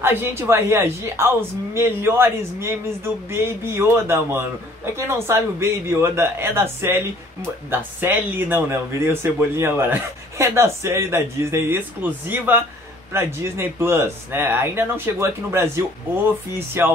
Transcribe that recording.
A gente vai reagir aos melhores memes do Baby Yoda, mano. Pra quem não sabe, o Baby Yoda é da série... Da série não, né? Eu virei o Cebolinha agora. É da série da Disney, exclusiva pra Disney Plus, né? Ainda não chegou aqui no Brasil oficialmente.